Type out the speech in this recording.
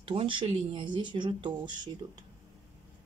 Тоньше линия, а здесь уже толще идут.